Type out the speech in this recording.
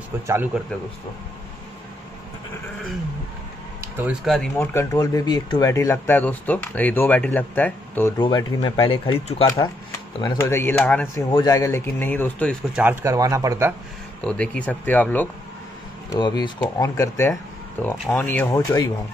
इसको चालू करते हैं दोस्तों। तो इसका रिमोट कंट्रोल में भी एक तो बैटरी लगता है दोस्तों, ये दो बैटरी लगता है। तो दो बैटरी मैं पहले ख़रीद चुका था, तो मैंने सोचा ये लगाने से हो जाएगा, लेकिन नहीं दोस्तों, इसको चार्ज करवाना पड़ता। तो देख ही सकते हो आप लोग। तो अभी इसको ऑन करते हैं, तो ऑन ये हो चुका।